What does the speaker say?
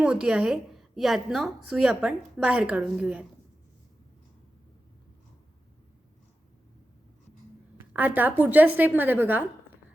मोती आहे यातनं सुई आपण बाहेर काढून घेऊयात. आता पुढच्या स्टेपमध्ये बघा.